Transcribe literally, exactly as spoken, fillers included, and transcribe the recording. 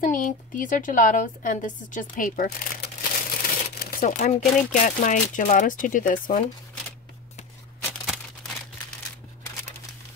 An ink, these are gelatos, and this is just paper. So I'm gonna get my gelatos to do this one.